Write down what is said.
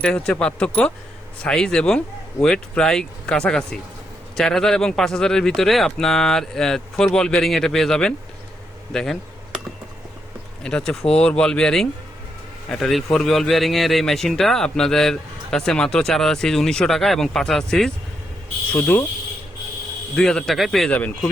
এটাই হচ্ছে পার্থক্য, সাইজ এবং ওয়েট প্রায় কাছাকাছি। 4000 এবং 5000-এর ভিতরে আপনার 4 বল বিয়ারিং এটা পেয়ে যাবেন। দেখেন, এটা হচ্ছে 4 বল বিয়ারিং, একটা রিল 4 বল বিয়ারিংয়ের এই মেশিনটা আপনাদের কাছে মাত্র 4000 সিরিজ 1900 টাকা এবং 5000 সিরিজ শুধু 2000 টাকায় পেয়ে যাবেন। খুবই।